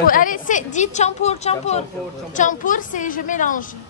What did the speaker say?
Allez, c'est dit campur, campur. Campur, c'est je mélange.